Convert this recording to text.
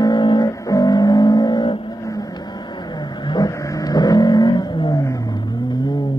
(no speech)